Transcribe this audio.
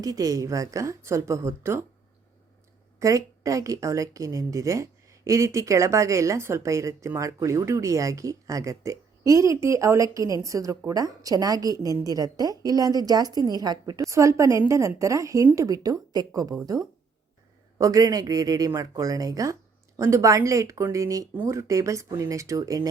ನೆಂದಿದೆ. ಇವಾಗ ಸ್ವಲ್ಪ ಹೊತ್ತು ಕರೆಕ್ಟಾಗಿ ಅವಲಕ್ಕಿ ನೆಂದಿದೆ. ಈ ರೀತಿ ಕೆಳಭಾಗ ಎಲ್ಲ ಸ್ವಲ್ಪ ಈ ರೀತಿ ಮಾಡ್ಕೊಳ್ಳಿ, ಉಡಿ ಉಡಿಯಾಗಿ ಆಗತ್ತೆ. ಈ ರೀತಿ ಅವಲಕ್ಕಿ ನೆನೆಸಿದ್ರು ಕೂಡ ಚೆನ್ನಾಗಿ ನೆಂದಿರತ್ತೆ. ಇಲ್ಲಾಂದರೆ ಜಾಸ್ತಿ ನೀರು ಹಾಕಿಬಿಟ್ಟು ಸ್ವಲ್ಪ ನೆಂದ ನಂತರ ಹಿಂಡು ಬಿಟ್ಟು ತೆಕ್ಕೋಬಹುದು. ಒಗ್ಗರಣೆಗೆ ರೆಡಿ ಮಾಡ್ಕೊಳ್ಳೋಣ. ಈಗ ಒಂದು ಬಾಣಲೆ ಇಟ್ಕೊಂಡಿನಿ. 3 ಟೇಬಲ್ ಸ್ಪೂನಿನಷ್ಟು ಎಣ್ಣೆ.